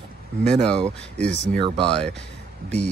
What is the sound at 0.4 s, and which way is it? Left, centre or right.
Speech, centre.